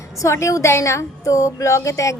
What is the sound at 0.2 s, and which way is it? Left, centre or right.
Speech, left.